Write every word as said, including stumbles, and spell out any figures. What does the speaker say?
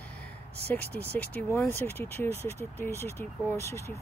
sixty, sixty-one, sixty-two, sixty-three, sixty-four, sixty-five.